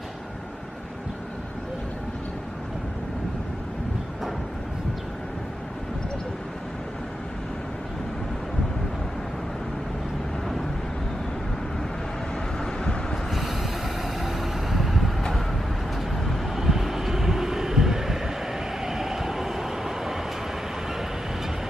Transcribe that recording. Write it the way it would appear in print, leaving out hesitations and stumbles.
(no speech)